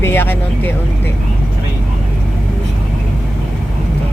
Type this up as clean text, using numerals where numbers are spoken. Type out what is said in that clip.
Biyakin unti-unti.